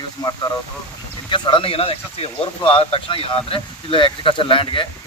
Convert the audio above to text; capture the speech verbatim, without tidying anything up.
Use ಮಾಡ್ತಾ ಇರೋದು. ಇದಕ್ಕೆ ಸಡನ್ ಏನಾದ್ರು ಎಕ್ಸಸ್ ಓವರ್ಫ್ಲೋ ಆದ ತಕ್ಷಣ ಏನಾದರೆ ಇಲ್ಲ ಅಗ್ರಿಕಲ್ಚರ್ ಲ್ಯಾಂಡ್ಗೆ.